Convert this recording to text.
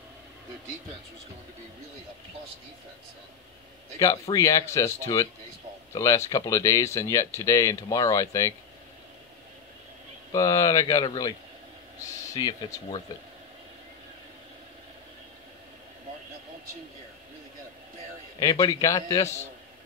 Their defense was going to be really a plus defense. Got free access to it the last couple of days, and yet today and tomorrow, I think. But I gotta really see if it's worth it. Anybody got this?